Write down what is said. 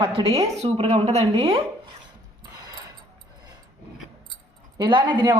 పచ్చడి సూపర్గా ఉంటుందండి. ఇలానే తినే.